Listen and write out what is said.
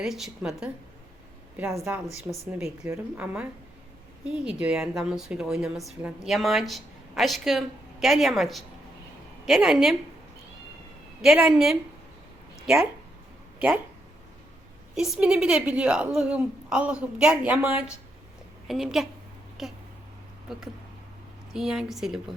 Çıkmadı. Biraz daha alışmasını bekliyorum ama iyi gidiyor yani damla suyla oynaması falan. Yamaç, aşkım gel Yamaç. Gel annem. Gel annem. Gel. Gel. İsmini bile biliyor Allah'ım. Allah'ım gel Yamaç. Annem gel. Gel. Bakın. Dünya güzeli bu.